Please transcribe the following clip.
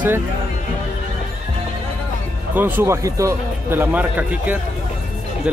Con su bajito de la marca Kicker. De